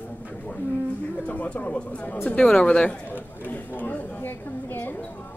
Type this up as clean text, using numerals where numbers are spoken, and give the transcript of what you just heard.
What's it doing over there? Oh, here it comes again.